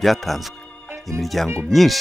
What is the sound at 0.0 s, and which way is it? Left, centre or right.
Speech, centre.